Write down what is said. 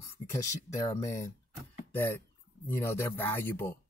because they're a man, that, you know, they're valuable.